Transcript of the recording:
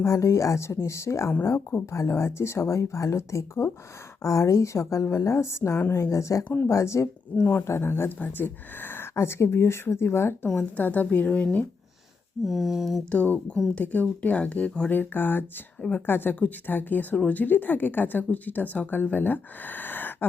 ভালোই আছো নিশ্চয়ই, আমরাও খুব ভালো আছি। সবাই ভালো থেকো। আর এই সকালবেলা স্নান হয়ে গেছে, এখন বাজে 9টা নাগাদ বাজে। আজকে বৃহস্পতিবার, তোমাদের দাদা বেরোয়নি, তো ঘুম থেকে উঠে আগে ঘরের কাজ, এবার কাচাকুচি থাকে, রোজেরই থাকে কাচাকুচিটা সকালবেলা।